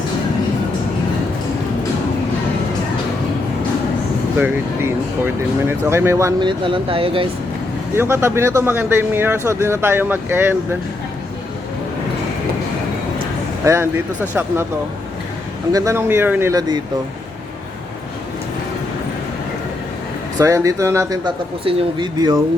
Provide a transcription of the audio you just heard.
13, 14 minutes. Okay, may 1 minute na lang tayo, guys. Yung katabi nito maganda yung mirror, so di na tayo mag-end. Ayan, dito sa shop na to. Ang ganda ng mirror nila dito. So ayan, dito na natin tatapusin yung video.